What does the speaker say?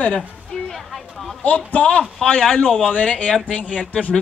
Dere. Og da har jeg lova dere én ting helt til slutt.